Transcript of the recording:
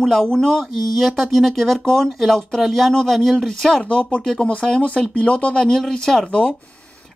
1 y esta tiene que ver con el australiano Daniel Ricciardo, porque como sabemos el piloto Daniel Ricciardo